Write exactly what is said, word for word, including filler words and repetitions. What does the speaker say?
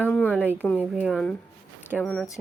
আসসালামু আলাইকুম এভরিওয়ান, কেমন আছেন?